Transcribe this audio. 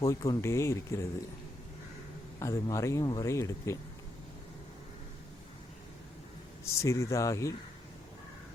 போய்க்கொண்டே இருக்கிறது. அது மறையும் வரை எடுப்பேன். சிறிதாகி.